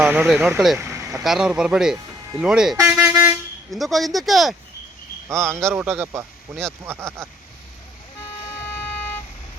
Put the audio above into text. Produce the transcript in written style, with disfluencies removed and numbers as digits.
ನೋಡ್ರಿ, ನೋಡ್ಕೊಳ್ಳಿ, ಆ ಕಾರ್ನವ್ರು ಬರಬೇಡಿ. ಇಲ್ಲಿ ನೋಡಿ, ಹಿಂದಕ್ಕೋ ಹಿಂದಕ್ಕೆ. ಹಾಂ, ಹಂಗಾರು ಹೊಟ್ಟೋಗಪ್ಪ ಪುಣ್ಯಾತ್ಮ.